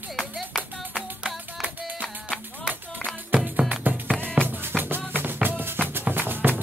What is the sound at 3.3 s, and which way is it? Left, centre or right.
Music, right.